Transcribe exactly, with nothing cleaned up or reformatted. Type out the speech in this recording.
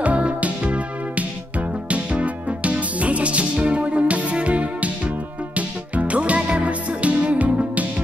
내 자신의 모든 것을 돌아다 볼 수 있는.